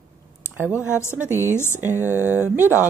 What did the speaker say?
I will have some of these in mid-August.